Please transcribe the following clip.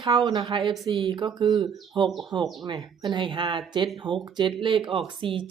เข้านะคะ FC ก็คือ 66เนี่ยเพิ่นให้5 7 6 7เลขออก